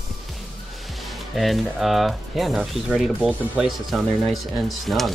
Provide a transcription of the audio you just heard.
And yeah, now she's ready to bolt in place. It's on there nice and snug.